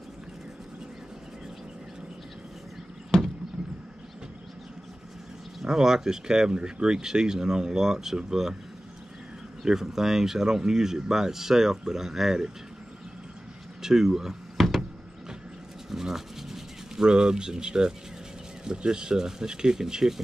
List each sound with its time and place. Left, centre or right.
3.1 s a sound: centre
5.6 s speech: centre
9.6 s speech: centre
13.8 s speech: centre
14.6 s power windows: centre
15.9 s rub: centre
18.6 s speech: centre